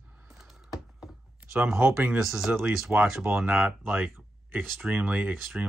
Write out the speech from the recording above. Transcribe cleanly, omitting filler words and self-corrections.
So I'm hoping this is at least watchable and not like extremely, extremely.